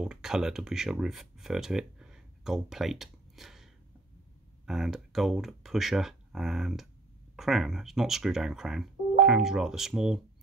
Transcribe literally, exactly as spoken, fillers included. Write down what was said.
Coloured, we shall refer to it, gold plate, and gold pusher and crown. It's not screw down crown. Crown's rather small.